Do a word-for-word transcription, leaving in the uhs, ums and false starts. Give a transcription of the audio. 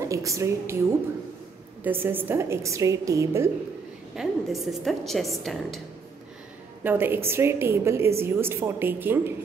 X-ray tube, this is the X-ray table, and this is the chest stand. Now the X-ray table is used for taking